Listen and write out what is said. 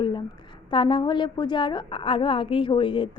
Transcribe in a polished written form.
করলাম, তা না হলে পূজা আরও আগেই হয়ে যেত।